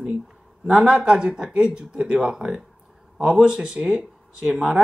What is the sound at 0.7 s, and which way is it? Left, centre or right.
Speech, centre.